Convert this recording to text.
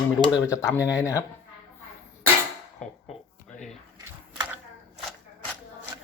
ยังไม่รู้เลยว่าจะตำยังไงเนะครับ โอ้โห